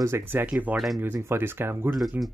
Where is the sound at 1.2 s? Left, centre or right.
Right.